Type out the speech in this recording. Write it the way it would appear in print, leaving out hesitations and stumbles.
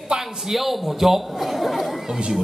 Pang sia bojog. Oh, misi.